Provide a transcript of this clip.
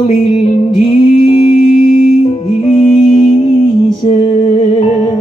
2010.